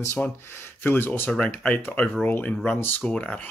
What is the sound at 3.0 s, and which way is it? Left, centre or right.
Speech, centre.